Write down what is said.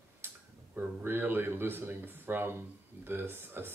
We're really loosening from this.